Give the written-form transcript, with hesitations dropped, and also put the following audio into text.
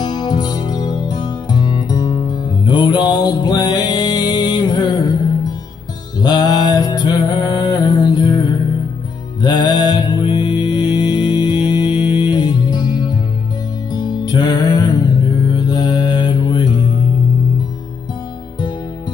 No, don't blame her. Life turned her that way. Turned her that way.